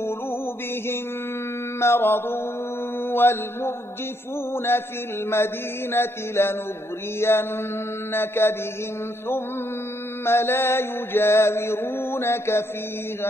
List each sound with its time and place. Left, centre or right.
1.8 s mantra: left
5.3 s mantra: left
10.2 s mantra: left